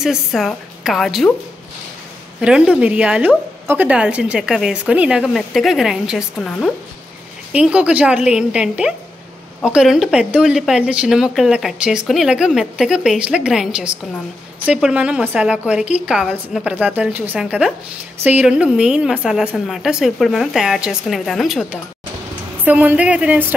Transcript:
కాజు, 2 మిరియాలు, ఒక దాల్చిన చెక్క వేసుకొని ఇలాగ మెత్తగా గ్రైండ్ చేసుకున్నాను. ఇంకొక జార్లో ఏంటంటే ఒక 2 పెద్ద ఉల్లిపాయలు చిన్న ముక్కల్లా కట్ చేసుకుని ఇలాగ మెత్తగా పేస్ట్లా గ్రైండ్ చేసుకున్నాను. సో ఇప్పుడు మనం మసాలా కూరకి కావాల్సిన పదార్థాలను చూసాం కదా. సో ఈ 2 మెయిన్ మసాలాస్ అనమాట. సో ఇప్పుడు మనం తయారు చేసుకునే విధానం చూద్దాం. సో ముందుగా అయితే నేను